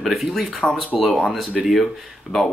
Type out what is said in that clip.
But if you leave comments below on this video about